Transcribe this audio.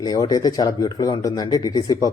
Layout అయితే చాలా beautiful గా ఉంటుందండి. డిటిసిపి.